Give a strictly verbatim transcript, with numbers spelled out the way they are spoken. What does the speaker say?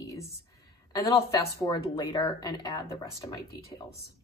And then I'll fast forward later and add the rest of my details.